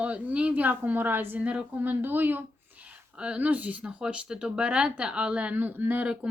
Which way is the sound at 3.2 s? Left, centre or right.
Right.